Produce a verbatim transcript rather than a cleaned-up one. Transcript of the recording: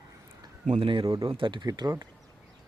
ముందునే road thirty feet road.